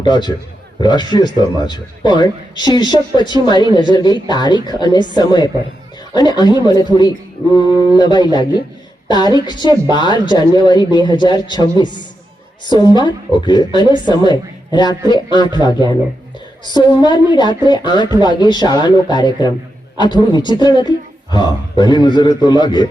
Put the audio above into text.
મોટા છે, રાષ્ટ્રીય સ્તરના છે. પણ શીર્ષક પછી મારી નજર ગઈ તારીખ અને સમય પર, અને અહીં મને થોડી નવાઈ લાગી. તારીખ છે 12 જાન્યુઆરી 2026, સોમવાર. અને સમય રાત્રે 8 વાગ્યાનો. સોમવારની રાત્રે 8 વાગે શાળાનો કાર્યક્રમ, આ થોડું વિચિત્ર નથી? હા, પહેલી નજરે તો લાગે.